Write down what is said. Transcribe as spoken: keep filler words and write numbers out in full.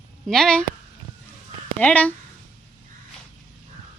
ഞാവേ ഏടാ.